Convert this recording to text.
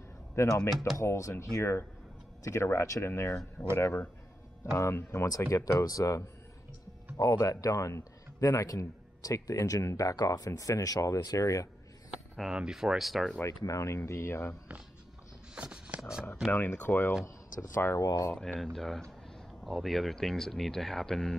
Then I'll make the holes in here to get a ratchet in there or whatever. And once I get those all that done, then I can take the engine back off and finish all this area before I start like mounting the coil to the firewall and all the other things that need to happen.